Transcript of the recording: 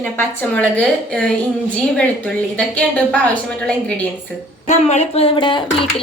പിന്നെ പച്ചമുളക്, ഇഞ്ചി, വെളുത്തുള്ളി, ഇതൊക്കെയുണ്ട് ഇപ്പോൾ ആവശ്യമായിട്ടുള്ള ഇൻഗ്രീഡിയൻസ്. നമ്മളിപ്പോൾ ഇവിടെ വീട്ടിൽ